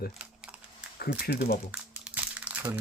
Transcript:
그 필드 마법.